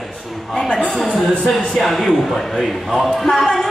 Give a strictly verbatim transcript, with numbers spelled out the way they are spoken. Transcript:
书，那本书只剩下六本而已哦。六本。